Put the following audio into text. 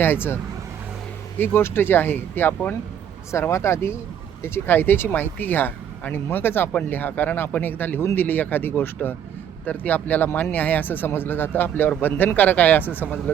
लिहायचं. ही गोष्ट जी आहे ती आपण सर्वात आधी त्याची कायद्याची माहिती घ्या आणि मगच आपण लिहा. कारण आपण एकदा लिहून दिली एखादी गोष्ट तर ती आपल्याला मान्य आहे असं समजलं जातं, आपल्यावर बंधनकारक आहे असं समजलं.